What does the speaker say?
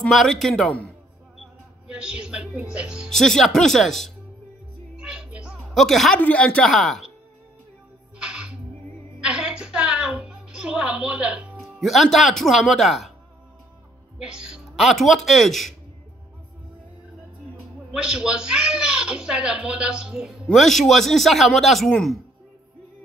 Mari Kingdom. Yes, she's my princess. She's your princess. Yes. Okay, how did you enter her? I entered her through her mother. You enter her through her mother. Yes. At what age? When she was inside her mother's womb. When she was inside her mother's womb.